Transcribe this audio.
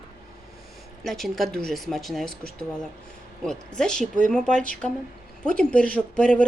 Начинка дуже смачна, я скуштувала. От, защіпуємо пальчиками. Потім пиріжок перевертаємо.